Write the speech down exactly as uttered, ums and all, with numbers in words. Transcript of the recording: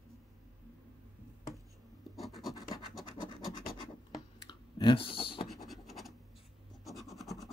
S.